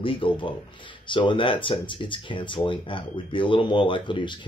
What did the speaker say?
Legal vote. So in that sense, it's canceling out. We'd be a little more likely to use